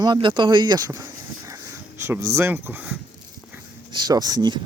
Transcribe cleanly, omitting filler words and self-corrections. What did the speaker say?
Зима для того і є, щоб взимку йшов сніг.